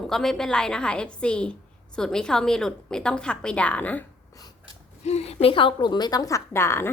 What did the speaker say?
ก็ไม่เป็นไรนะคะ FC สูตรไม่เข้ามีหลุดไม่ต้องทักไปด่านะ ไม่เข้ากลุ่มไม่ต้องทักด่านะ